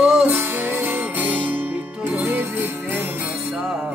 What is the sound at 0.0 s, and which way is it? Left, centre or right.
Music, centre.